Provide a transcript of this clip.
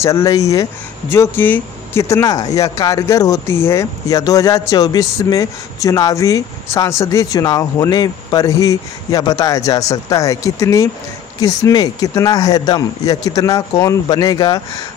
चल रही है, जो कि कितना या कारगर होती है या 2024 में चुनावी संसदीय चुनाव होने पर ही यह बताया जा सकता है कितनी किसमें कितना है दम या कितना कौन बनेगा।